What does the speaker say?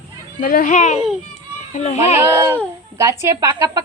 বলো হ্যাঁ, বলো হ্যাঁ। বলো গাছে পাকা।